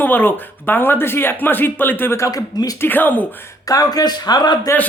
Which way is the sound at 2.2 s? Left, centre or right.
Left.